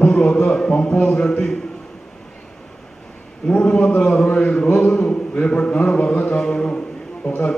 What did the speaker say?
వద్ద pump house కట్టి 365 రోజులు రేపటి నాడు వరద కాలంలో ఒక.